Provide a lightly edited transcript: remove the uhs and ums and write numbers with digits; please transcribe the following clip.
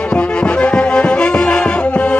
(no speech)